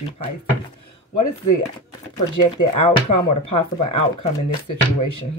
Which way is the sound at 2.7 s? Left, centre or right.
Left.